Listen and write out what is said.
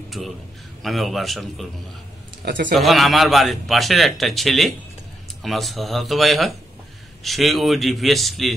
হবে, আমি অপারেশন করবো না। আচ্ছা, তখন আমার বাড়ির পাশের একটা ছেলে, আমার চাচাতো ভাই হয়, সে ওই ডিপিএস।